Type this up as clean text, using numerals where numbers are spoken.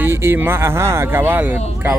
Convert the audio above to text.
Y más, ajá, cabal, cabal.